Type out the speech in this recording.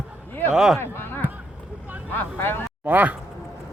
เยี่ยม เออ มานะมาไป มา